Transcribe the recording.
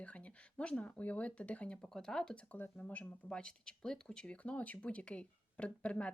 Дихання. Можна уявити дихання по квадрату, це коли ми можемо побачити чи плитку, чи вікно, чи будь-який предмет.